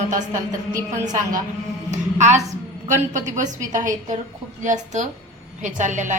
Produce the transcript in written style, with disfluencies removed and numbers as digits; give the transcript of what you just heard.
असाल तर ती पण सांगा. आज गणपती बसवीत आहे तर खूप जास्त हे चाललेलं आहे.